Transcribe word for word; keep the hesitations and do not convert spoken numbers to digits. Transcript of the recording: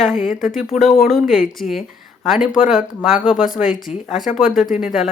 आहे तर ती पुढं ओढून घ्यायची आहे आणि परत मागं बसवायची. अशा पद्धतीने त्याला.